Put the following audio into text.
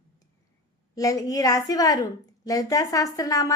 ఈ రాశివారు లలితా సహస్రనామ.